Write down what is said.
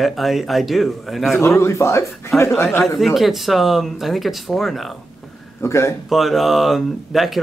I do, and Is it literally 5? I think it's 4 now. Okay. But that could.